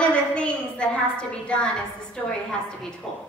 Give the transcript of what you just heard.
One of the things that has to be done is the story has to be told.